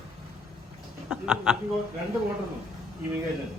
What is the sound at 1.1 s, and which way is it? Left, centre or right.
Speech, centre.